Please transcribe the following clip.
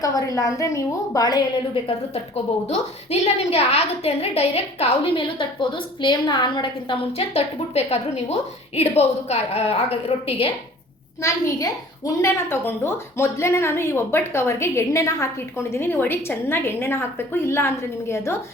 Cover ಇಲ್ಲ ಅಂದರೆ ನೀವು ಬಾಳೆ ಎಲೆಲೂ ಬೇಕಾದರೂ ತಟ್ಕೋಬಹುದು. ಇಲ್ಲ ನಿಮಗೆ ಆಗುತ್ತೆ ಅಂದರೆ ಡೈರೆಕ್ಟ್ ಕಾವಲಿ ಮೇಲೂ ತಟ್ಬೋದು. ಫ್ಲೇಮ್ನ ಆನ್ ಮಾಡೋಕ್ಕಿಂತ ಮುಂಚೆ ತಟ್ಬಿಟ್ಟು ಬೇಕಾದರೂ ನೀವು ಇಡ್ಬೋದು ಆಗ ರೊಟ್ಟಿಗೆ. ನಾನು ಹೀಗೆ ಉಂಡೆನ ತಗೊಂಡು ಮೊದಲೇ ನಾನು ಈ ಒಬ್ಬಟ್ಟು ಕವರ್ಗೆ ಎಣ್ಣೆನ ಹಾಕಿ ಇಟ್ಕೊಂಡಿದ್ದೀನಿ. ನೀವು ಅಡಿಗೆ ಚೆನ್ನಾಗಿ ಎಣ್ಣೆನ ಹಾಕಬೇಕು, ಇಲ್ಲ ಅಂದರೆ ನಿಮಗೆ ಅದು.